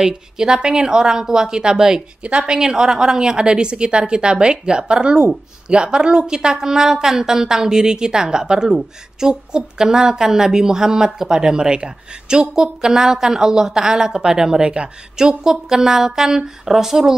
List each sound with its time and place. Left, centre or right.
0.0 s a woman's voice: centre